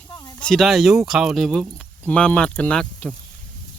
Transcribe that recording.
สิได้อยู่ ข้าวนี่ มามัดกันหนักอยู่